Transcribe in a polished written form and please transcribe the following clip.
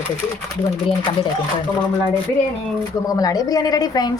చెప్పేసి. ఇదిగోండి, బిర్యానీ కంప్లీట్ అయిపోయింది. గుమగుమలాడే బిర్యానీ. గుమగుమలాడే బిర్యానీ రెడీ ఫ్రెండ్స్.